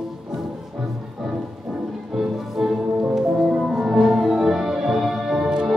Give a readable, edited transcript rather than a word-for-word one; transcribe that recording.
(no speech)